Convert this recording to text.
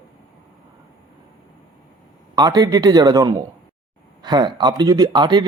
8-এর ডেটে যারা জন্ম, হ্যাঁ, আপনি যদি 8-এর